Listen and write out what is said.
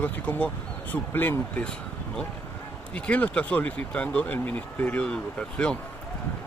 Así como suplentes, ¿no? ¿Y qué lo está solicitando el Ministerio de Educación?